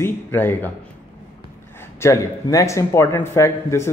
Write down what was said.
रहेगा। चलिए next important fact, this